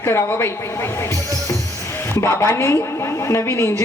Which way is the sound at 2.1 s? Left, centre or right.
Left.